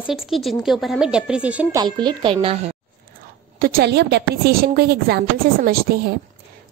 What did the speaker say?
Assets की जिनके ऊपर हमें डेप्रिसिएशन कैलकुलेट करना है। तो चलिए अब डेप्रिसिएशन को एक एग्जाम्पल से समझते हैं।